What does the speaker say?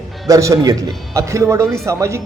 दर्शन घेतले. अखिल वडवली सामाजिक.